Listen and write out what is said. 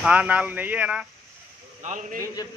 నాలుగు నెయ్యేనా? నాలుగు నెయ్యి.